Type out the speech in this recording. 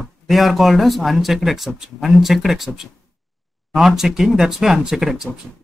They are called as unchecked exception. Unchecked exception. Not checking, that's why unchecked exception.